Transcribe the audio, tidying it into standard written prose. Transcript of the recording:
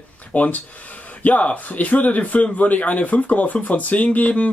Und ja, ich würde dem Film würde ich eine 5,5 von 10 geben.